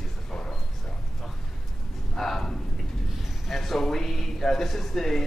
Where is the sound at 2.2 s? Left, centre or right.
Centre.